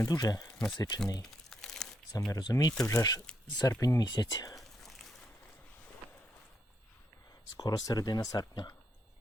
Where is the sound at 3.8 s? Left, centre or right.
Left.